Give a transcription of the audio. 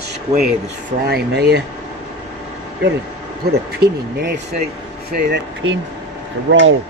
Square this frame here. Got to put a pin in there, see that pin? To roll.